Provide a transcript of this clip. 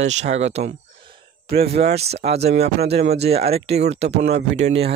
স্বাগতম। প্রিয় ভিউয়ার্স, আজ আমি আপনাদের মাঝে আরেকটি গুরুত্বপূর্ণ ভিডিও নিয়ে।